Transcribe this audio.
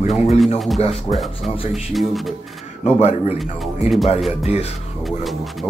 We don't really know who got scrapped. Some say Shillz, but nobody really knows. Anybody a diss or whatever.